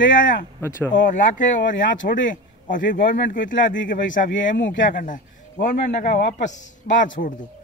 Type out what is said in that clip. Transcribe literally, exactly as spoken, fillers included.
ले आया। अच्छा। और लाके और यहाँ छोड़े और फिर गवर्नमेंट को इतला दी कि भाई साहब ये एमू क्या करना है। गवर्नमेंट ने कहा वापस बाहर छोड़ दो।